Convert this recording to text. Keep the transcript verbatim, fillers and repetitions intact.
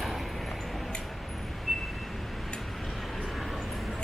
(no speech)